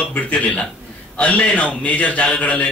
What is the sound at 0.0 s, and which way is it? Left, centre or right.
A man's voice, left.